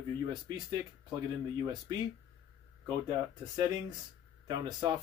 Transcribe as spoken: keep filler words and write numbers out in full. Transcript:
Your U S B stick, plug it in the U S B, go down to settings, down to software.